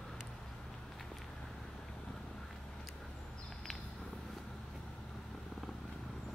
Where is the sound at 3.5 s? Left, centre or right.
Centre.